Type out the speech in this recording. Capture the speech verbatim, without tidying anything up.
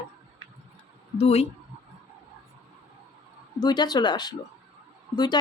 দুই, দুইটা চলে আসলো, দুইটা।